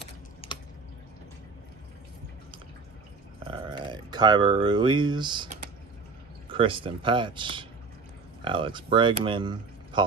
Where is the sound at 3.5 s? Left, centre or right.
Centre.